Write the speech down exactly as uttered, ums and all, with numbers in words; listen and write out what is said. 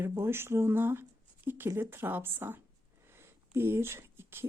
Boşluğuna ikili trabzan. bir, iki,